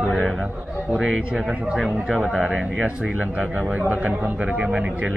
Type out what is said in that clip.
हो जाएगा। पूरे एशिया का सबसे ऊंचा बता रहे हैं या श्रीलंका का, वो एक बार कंफर्म करके मैं नीचे।